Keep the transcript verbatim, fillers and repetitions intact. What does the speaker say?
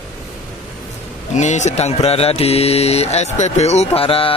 Ini sedang berada di S P B U Bara.